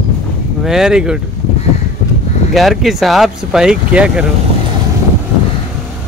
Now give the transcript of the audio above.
Very good. घर की साफ सफाई किया करो।